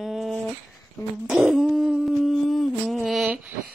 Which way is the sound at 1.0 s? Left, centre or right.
Left.